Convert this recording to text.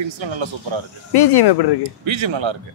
நல்லா சூப்பரா இருக்கு. பிஜிஎம் எப்படி இருக்கு? பிஜிஎம் நல்லா இருக்கு.